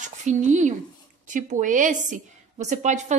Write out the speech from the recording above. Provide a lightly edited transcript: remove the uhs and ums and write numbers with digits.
Fininho, tipo esse, você pode fazer.